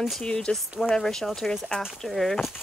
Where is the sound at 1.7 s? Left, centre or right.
Left.